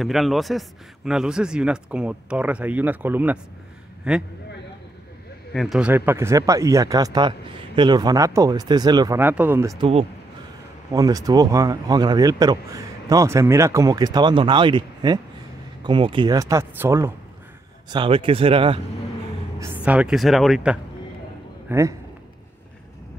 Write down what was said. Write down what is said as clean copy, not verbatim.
Miran luces, unas luces y unas como torres ahí, unas columnas, ¿eh? Entonces ahí para que sepa. Y acá está el orfanato. Este es el orfanato donde estuvo Juan Gabriel, pero no, se mira como que está abandonado, ¿eh? Como que ya está solo. ¿Sabe qué será? ¿Sabe qué será ahorita? ¿Eh?